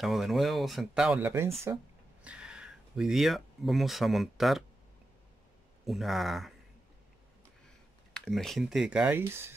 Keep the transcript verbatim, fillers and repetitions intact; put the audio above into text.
Estamos de nuevo sentados en la prensa. Hoy día vamos a montar una emergente de Cádiz.